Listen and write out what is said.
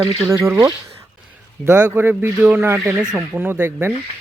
আমি তুলে ধরবো। দয়া করে ভিডিও না টেনে সম্পূর্ণ দেখবেন।